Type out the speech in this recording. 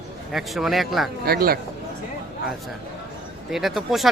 100 মানে 1 লাখ। 1 লাখ। আচ্ছা, তো এটা তো পোষার।